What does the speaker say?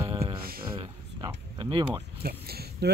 Ja, det er mye mål. Ja. Nå.